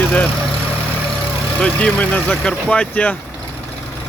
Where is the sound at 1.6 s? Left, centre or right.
Left.